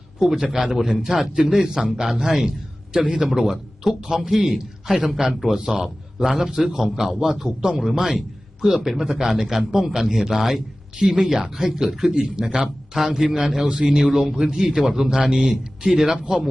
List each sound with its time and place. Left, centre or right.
0.2 s a man's voice: centre
0.4 s speech: right
1.0 s a man's voice: centre
3.0 s speech: right
3.2 s a man's voice: centre
15.9 s speech: centre